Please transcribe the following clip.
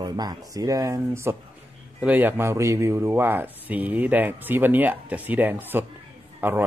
ร่อยมาก สีแดงสด ก็เลยอยากมารีวิวดูว่าสีแดงสีวันนี้จะสีแดงสด อร่อย